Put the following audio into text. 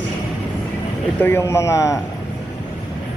Ito yung mga